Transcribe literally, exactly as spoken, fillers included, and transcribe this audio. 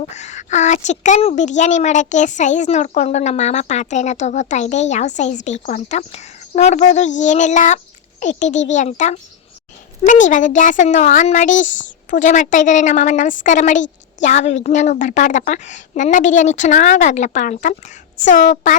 Chicken biryani ಮಾಡೋಕ್ಕೆ size ನೋಡಿಕೊಂಡು ನಮ್ಮ ಮಾಮ ಪಾತ್ರೆನ ತಗೋತಾ ಇದೆ, ಯಾವ ಸೈಜ್ ಬೇಕು ಅಂತ. ನೋಡ್ಬೋದು ಏನೆಲ್ಲ ಇಟ್ಟಿದ್ದೀವಿ ಅಂತ. ಬನ್ನಿ, ಇವಾಗ ಗ್ಯಾಸನ್ನು ಆನ್ ಮಾಡಿ ಪೂಜೆ ಮಾಡ್ತಾ ಇದ್ದಾರೆ ನಮ್ಮ ಮಾಮ. ನಮಸ್ಕಾರ ಮಾಡಿ, ಯಾವ ವಿಘ್ನನೂ ಬರಬಾರ್ದಪ್ಪ, ನನ್ನ ಬಿರಿಯಾನಿ ಚೆನ್ನಾಗಾಗ್ಲಪ್ಪ ಅಂತ. ಸೊ.